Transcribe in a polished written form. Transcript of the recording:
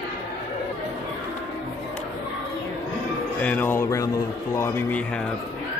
And all around the lobby we have